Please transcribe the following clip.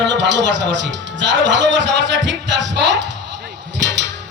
হলো ভালোবাসাবাসি। যার ভালোবাসা বাসা ঠিক তার সব ঠিক।